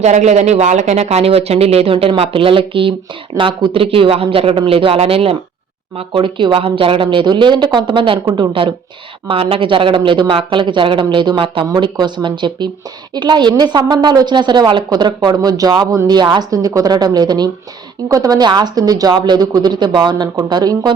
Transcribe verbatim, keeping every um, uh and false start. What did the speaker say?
జరగలేదని వాళ్ళకైనా కానివచ్చండి. లేదు అంటే మా పిల్లలకి, నా కూతురికి వివాహం జరగడం లేదు, అలానే మా కొడుక్కి వివాహం జరగడం లేదు. లేదంటే కొంతమంది అనుకుంటూ ఉంటారు, మా అన్నకి జరగడం లేదు, మా అక్కలకి జరగడం లేదు, మా తమ్ముడి కోసం అని చెప్పి. ఇట్లా ఎన్ని సంబంధాలు వచ్చినా సరే వాళ్ళకి కుదరకపోవడము, జాబ్ ఉంది, ఆస్తి ఉంది, కుదరడం లేదని. ఇంకొంతమంది ఆస్తి ఉంది, జాబ్ లేదు, కుదిరితే బాగుంది అనుకుంటారు. ఇంకొంత.